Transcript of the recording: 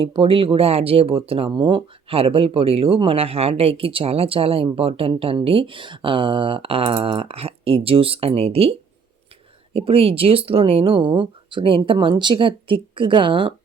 పొడిలు కూడా యాడ్ చేయబోతున్నాము. హెర్బల్ పొడిలు మన హెయిర్ డైకి చాలా చాలా ఇంపార్టెంట్ అండి ఈ జ్యూస్ అనేది. ఇప్పుడు ఈ జ్యూస్లో నేను ఎంత మంచిగా థిక్గా.